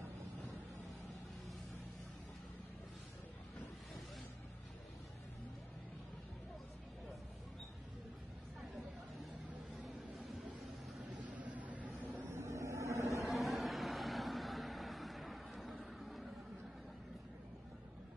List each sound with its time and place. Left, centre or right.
9.8 s vehicle: centre
11.2 s vehicle: right
12.3 s vehicle: right
13.2 s vehicle: centre